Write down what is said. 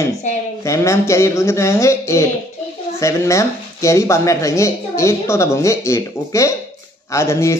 7 में हम कैरी करेंगे तो आएंगे 8, 7 में हम कैरी बाद में ऐड करेंगे 1 तो तब होंगे 8। ओके, आज ध्यान।